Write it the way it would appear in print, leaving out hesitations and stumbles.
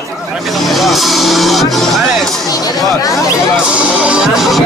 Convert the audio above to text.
Vale.